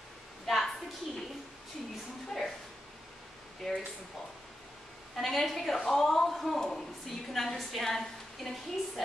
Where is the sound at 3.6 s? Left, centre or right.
Centre.